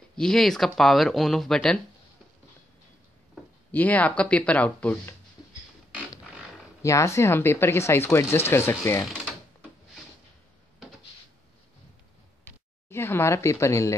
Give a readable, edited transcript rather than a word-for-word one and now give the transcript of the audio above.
यह है इसका power on off button. यह है आपका पेपर आउटपुट। यहाँ से हम पेपर के साइज़ को एडजस्ट कर सकते हैं। यह है हमारा पेपर इनले।